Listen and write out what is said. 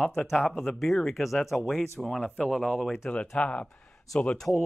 Off the top of the beer because that's a waste. We want to fill it all the way to the top. So the total